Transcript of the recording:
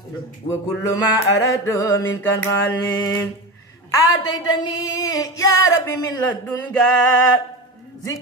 وكل ما أردت منك فعلني. آتيتني يا ربي من لدنك.